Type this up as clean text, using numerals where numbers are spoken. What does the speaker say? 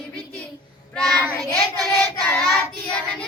भीती, प्राण घेतले तळाती.